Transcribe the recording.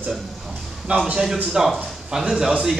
证明。那我们现在就知道，反正只要是一个。